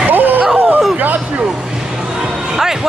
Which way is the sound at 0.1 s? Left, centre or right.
Right.